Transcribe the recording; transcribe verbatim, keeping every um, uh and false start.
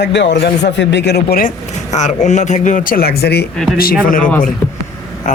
থাকবে অর্গানজা ফেব্রিকের উপরে, আর ওড়না থাকবে হচ্ছে লাক্সারি শিফনের উপরে।